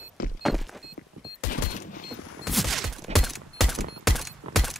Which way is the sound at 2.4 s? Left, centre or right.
Centre.